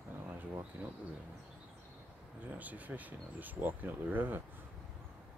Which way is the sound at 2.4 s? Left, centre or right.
Right.